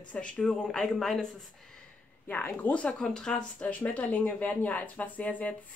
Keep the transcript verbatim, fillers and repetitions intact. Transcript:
Zerstörung. Allgemein ist es ja ein großer Kontrast. Schmetterlinge werden ja als was sehr, sehr